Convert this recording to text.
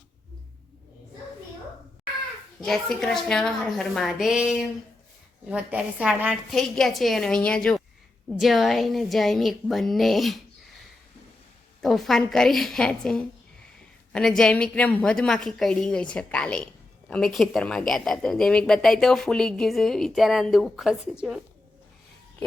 જય શ્રી કૃષ્ણ, હર હર મહાદેવ. જો અત્યારે 8:30 થઈ ગયા છે અને અહીંયા જો જય ને જયમિક બંને તોફાન કરી રહ્યા છે અને જયમિકને મધમાખી કરડી ગઈ છે. કાલે અમે ખેતરમાં ગયા હતા તો જયમિક બતાવી તો ફૂલી ગયું છે, બિચારાને દુઃખ હશે જો.